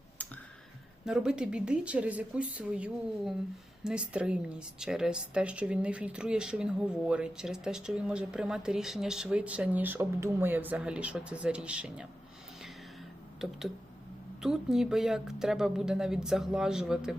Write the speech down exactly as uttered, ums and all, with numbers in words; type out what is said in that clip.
Наробити біди через якусь свою нестримність, через те, що він не фільтрує, що він говорить, через те, що він може приймати рішення швидше, ніж обдумує взагалі, що це за рішення. Тобто тут ніби як треба буде навіть заглажувати.